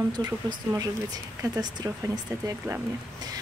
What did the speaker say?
To już po prostu może być katastrofa niestety jak dla mnie.